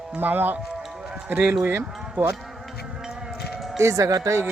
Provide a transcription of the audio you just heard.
মাওয়া railway পথ। এই জায়গাটায়।